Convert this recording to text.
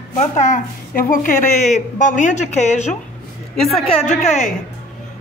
Boa tarde. Eu vou querer bolinha de queijo. Isso aqui é de quê?